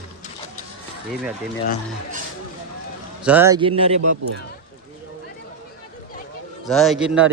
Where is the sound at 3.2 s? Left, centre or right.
Centre.